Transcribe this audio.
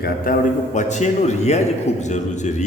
ગાતા આવડી ગયું પછી એનો રિયાઝ ખૂબ જરૂરી છે.